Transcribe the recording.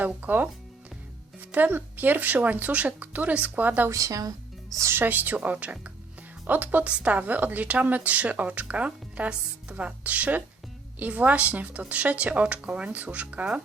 W ten pierwszy łańcuszek, który składał się z 6 oczek. Od podstawy odliczamy 3 oczka. Raz, dwa, trzy. I właśnie w to trzecie oczko łańcuszka.